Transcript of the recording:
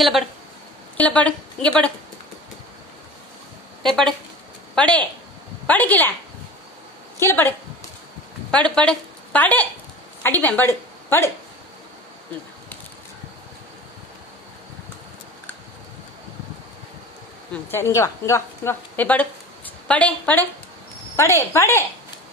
கீழே படு, கீழே படு, இங்கே படு, போய் படு, படு, படு, கீழே கீழே படு, படு, படு, படு, அடிப்பேன், படு, படு. ம் சரி, இங்கே வா, இங்கே வா, இங்கே வா, போய் படு, படு, படு, படு, படு.